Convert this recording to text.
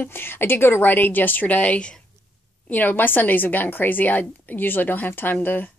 I did go to Rite Aid yesterday. You know, my Sundays have gotten crazy. I usually don't have time to